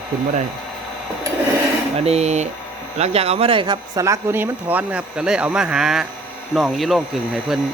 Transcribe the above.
ขึ้นมาได้ อันนี้หลังจากเอามาได้ครับ สลักตัวนี้มันถอนครับ ก็เลยเอามาหาน้องอยู่โรงกลึงให้เพิ่น